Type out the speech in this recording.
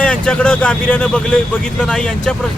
यांच्याकडं गांभीर्यानं बघितलं नाही. यांच्या.